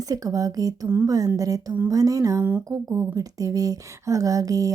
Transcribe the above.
ಮಾನಸಿಕವಾಗಿ ತುಂಬ ಅಂದರೆ ತುಂಬಾ ನಾವು ಕುಗ್ಗೋಗ್ಬಿಡ್ತೀವಿ. ಹಾಗಾಗಿ.